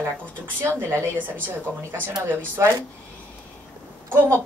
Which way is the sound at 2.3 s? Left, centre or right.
Right.